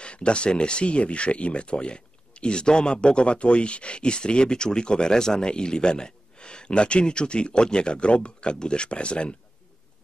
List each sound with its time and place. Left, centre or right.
0.0 s speech: left